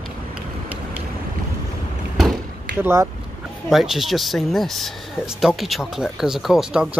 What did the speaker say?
Good lad. Rachel's just seen this. It's doggy chocolate, because of course dogs